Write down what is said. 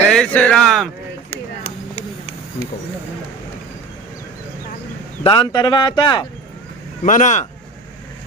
జై శ్రీరామ్. దాని తర్వాత మన